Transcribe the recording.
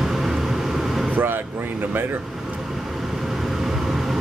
Fried green tomato.